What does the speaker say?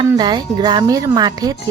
ঠান্ডায় গ্রামের মাঠে।